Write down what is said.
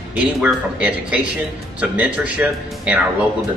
Anywhere from education to mentorship and our local.